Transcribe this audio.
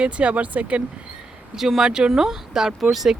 গেছি আবার সেকেন্ড জুমার জন্য, তারপর সেকেন্ড।